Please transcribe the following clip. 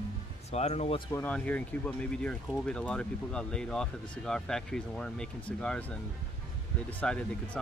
So I don't know what's going on here in Cuba. Maybe during COVID, a lot of people got laid off at the cigar factories and weren't making cigars, and they decided they could